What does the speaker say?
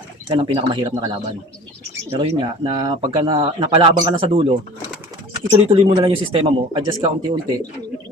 Yan ang pinakamahirap na kalaban. Pero yun nga, na pagka napalaban ka na sa dulo, ituloy-tuloy mo na lang yung sistema mo, adjust ka unti-unti.